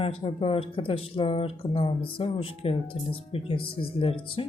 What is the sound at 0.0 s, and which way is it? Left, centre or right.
Speech, left.